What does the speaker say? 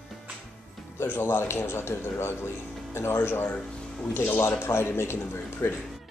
There's a lot of candles out there that are ugly, and ours are, we take a lot of pride in making them very pretty.